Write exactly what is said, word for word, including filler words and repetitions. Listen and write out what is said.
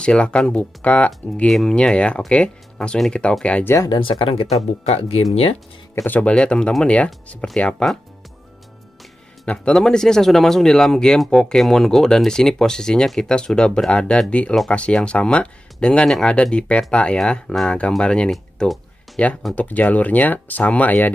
Silahkan buka gamenya ya. Oke, langsung ini kita oke aja. Dan sekarang kita buka gamenya. Kita coba lihat teman-teman ya, seperti apa. Nah, teman-teman, di sini saya sudah masuk di dalam game Pokemon Go dan di sini posisinya kita sudah berada di lokasi yang sama dengan yang ada di peta ya. Nah, gambarnya nih, tuh ya, untuk jalurnya sama ya.